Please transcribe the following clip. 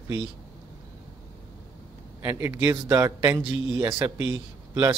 And it gives the 10GE SFP plus